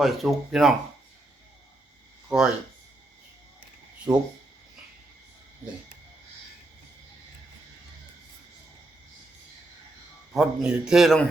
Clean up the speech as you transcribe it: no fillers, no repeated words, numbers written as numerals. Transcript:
อยสุกพี่น้อง ก้อย สุก นี่ พอนี่เทลง